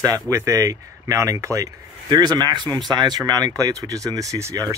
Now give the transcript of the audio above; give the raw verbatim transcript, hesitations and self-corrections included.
That with a mounting plate. There is a maximum size for mounting plates, which is in the C C R.